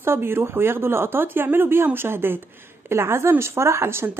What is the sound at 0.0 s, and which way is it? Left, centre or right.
Speech, right.